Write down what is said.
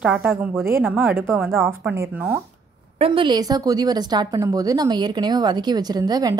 Start ஆகும்போதே நம்ம அடுப்பை வந்து ஆஃப் பண்ணிடணும். குழம்பு லேசாக கொதி வர ஸ்டார்ட் பண்ணும்போது நம்ம ஏற்கனவே வதக்கி வச்சுருந்த வெண்டை.